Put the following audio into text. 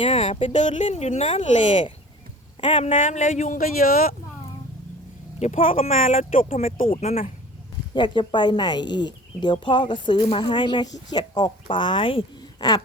อ่ะไปเดินเล่นอยู่นั่นแหละ อาบน้ำแล้วยุงก็เยอะ เดี๋ยวพ่อก็มาแล้วจกทำไมตูดนั่นน่ะ อยากจะไปไหนอีก เดี๋ยวพ่อก็ซื้อมาให้แม่ขี้เกียจออกไป อาบ